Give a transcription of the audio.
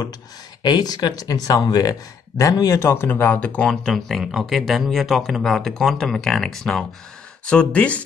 Put h cuts in somewhere, then we are talking about the quantum thing. Okay, then we are talking about the quantum mechanics now. So this